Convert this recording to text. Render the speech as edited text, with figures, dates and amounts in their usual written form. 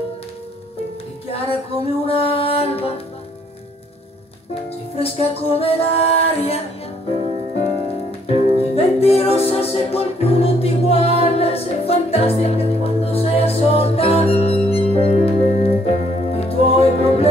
Sei chiara come un'alba, sei fresca come l'aria, diventi rossa se qualcuno ti guarda, sei fantastica quando sei assorta. I tuoi problemi.